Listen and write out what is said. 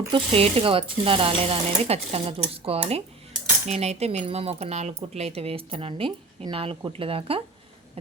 కుట్టు స్ట్రైట్గా వచ్చిందా రాలేదా అనేది ఖచ్చితంగా చూసుకోవాలి. నేనైతే మినిమం ఒక 4 కుట్లు అయితే వేస్తానండి. ఈ 4 కుట్ల దాకా.